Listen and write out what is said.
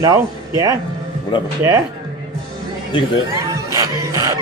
No? Yeah? Whatever. Yeah? You can do it.